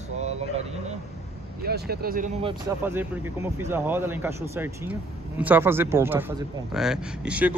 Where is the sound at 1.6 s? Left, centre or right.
Right.